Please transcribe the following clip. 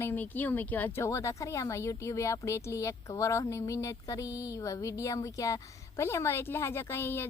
મેં કયું, આ જોવો તો ખરી, આમાં યુટ્યુબે આપણે એટલી એક વરસની મહેનત કરી, વિડીયા મૂક્યા, ભલે અમારે એટલે હાજર કંઈ.